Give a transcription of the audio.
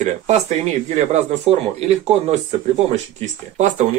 Паста имеет гелеобразную форму и легко наносится при помощи кисти. Паста